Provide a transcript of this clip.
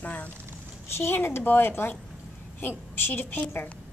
Smiled. She handed the boy a blank sheet of paper.